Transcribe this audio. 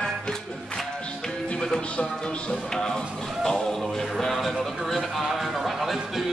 Through and pass through the Mendoza, go somehow. All the way around and I look her in the eye and right I left through.